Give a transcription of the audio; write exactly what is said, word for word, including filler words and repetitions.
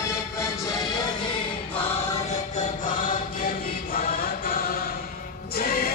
जय हे भारत भाग्य विधाता। जय।